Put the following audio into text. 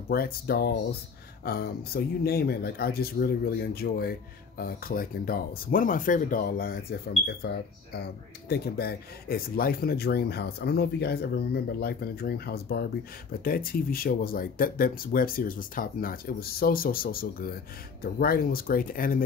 Bratz dolls. So you name it, like I just really, really enjoy collecting dolls. One of my favorite doll lines, if I'm thinking back, is Life in a Dreamhouse. I don't know if you guys ever remember Life in a Dreamhouse Barbie, but that TV show was like, that web series was top notch. It was so, so, so, so good. The writing was great. The animation.